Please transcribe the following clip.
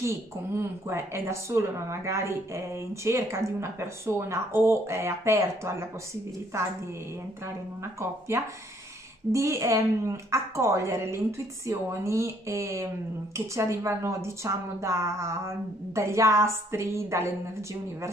Chi comunque è da solo ma magari è in cerca di una persona o è aperto alla possibilità di entrare in una coppia, di accogliere le intuizioni che ci arrivano, diciamo, dagli astri, dalle energie universali.